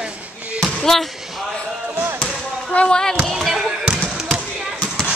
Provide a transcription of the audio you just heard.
Come on. Come on, want to have a game that who commits the most shots?